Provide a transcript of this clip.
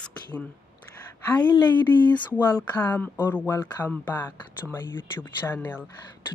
Skin. Hi ladies, welcome or welcome back to my YouTube channel.